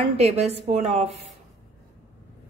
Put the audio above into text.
1 tablespoon of